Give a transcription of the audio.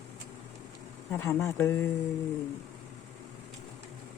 น่าทานมากเลย